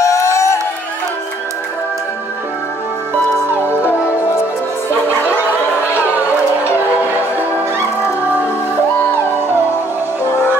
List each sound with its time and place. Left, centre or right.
0.0 s music: left
3.4 s music: right
7.0 s music: right